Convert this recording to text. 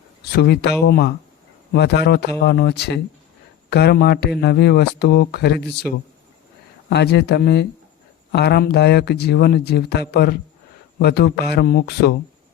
સુવિધાઓમાં વધારો થવાનો છે. ઘર માટે નવી વસ્તુઓ ખરીદશો. આજે તમે આરામદાયક જીવન જીવતા પર વધુ ભાર મૂકશો.